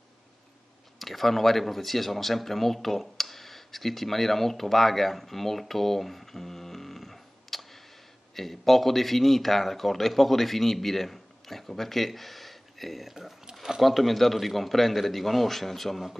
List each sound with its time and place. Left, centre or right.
0.9 s speech: centre
13.5 s a sound: centre
13.7 s speech: centre